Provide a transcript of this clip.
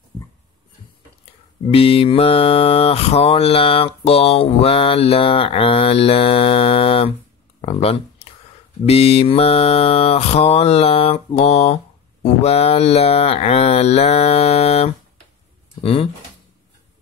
Bima khalaqa wala ala. Pelan-pelan. Bima khalaqa wala ala.